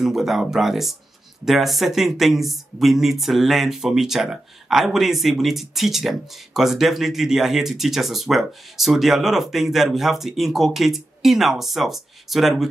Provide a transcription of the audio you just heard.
With our brothers. There are certain things we need to learn from each other. I wouldn't say we need to teach them, because definitely they are here to teach us as well. So there are a lot of things that we have to inculcate in ourselves so that we